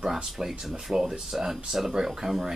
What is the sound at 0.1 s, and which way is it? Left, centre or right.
Speech, centre.